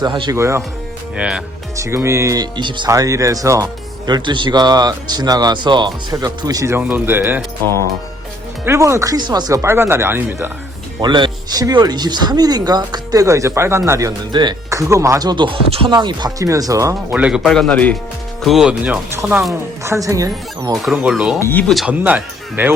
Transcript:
하시고요. 예, 지금이 24일에서 12시가 지나가서 새벽 2시 정도인데, 일본은 크리스마스가 빨간 날이 아닙니다. 원래 12월 23일인가 그때가 이제 빨간 날이었는데 그거마저도 천황이 바뀌면서 원래 그 빨간 날이 그거거든요. 천황 탄생일 뭐 그런 걸로 이브 전날.